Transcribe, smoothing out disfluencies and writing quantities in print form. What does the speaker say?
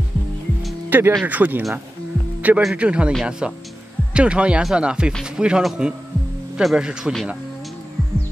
这边是出筋了，这边是正常的颜色，正常颜色呢非常的红，这边是出筋了。